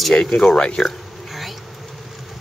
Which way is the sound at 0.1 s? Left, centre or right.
Left.